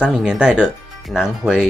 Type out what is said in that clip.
30年代的南回。